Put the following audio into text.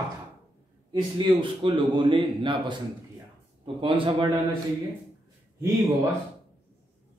था, इसलिए उसको लोगों ने नापसंद किया। तो कौन सा वर्ड आना चाहिए? He was.